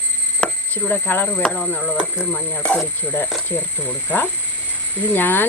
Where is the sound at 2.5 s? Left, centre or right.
Centre.